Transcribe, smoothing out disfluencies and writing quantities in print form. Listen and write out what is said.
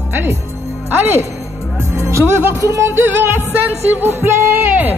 Allez, allez. Je veux voir tout le monde devant la scène, s'il vous plaît.